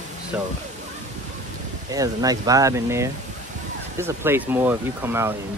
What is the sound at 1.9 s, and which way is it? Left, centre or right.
Speech, centre.